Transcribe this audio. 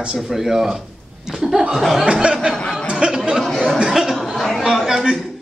For y'all. Fuck, I mean.